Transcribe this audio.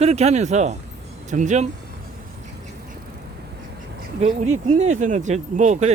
그렇게 하면서 점점 우리 국내에서는 뭐 그래.